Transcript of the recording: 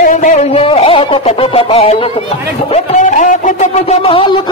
ये है कुतुब का मालिक, ये है कुतुब का मालिक।